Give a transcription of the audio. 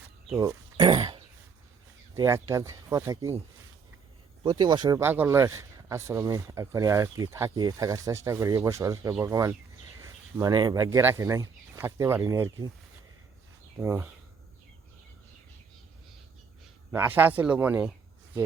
তো তো একটা কথা কি, প্রতি বছর পাগলের আশ্রমে ওখানে আর কি থাকার চেষ্টা করি। এবছর ভগবান মানে ভাগ্যে রাখে নাই, থাকতে পারিনি আর কি। তো আশা আছিল মনে।